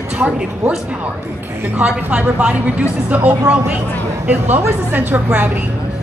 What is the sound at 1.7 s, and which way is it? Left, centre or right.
A woman's voice, centre.